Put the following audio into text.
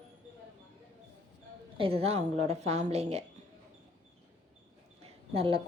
இதுதான் அவங்களோட ஃபேமிலிங்க. நல்ல.